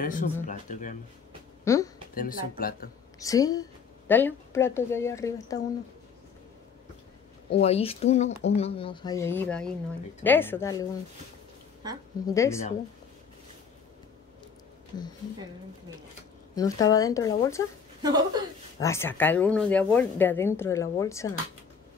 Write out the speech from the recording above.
¿Tienes un plato, Grandma? ¿Mm? ¿Tienes un plato? Sí, dale un plato de allá arriba está uno. O ahí está uno, uno no, ahí no hay. De eso, dale uno. ¿Ah? De eso. ¿No estaba dentro de la bolsa? No. A sacar uno de adentro de la bolsa.